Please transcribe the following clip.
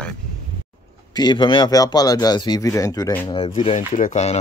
People, mi haffi apologize fi video today, you know. Video today kind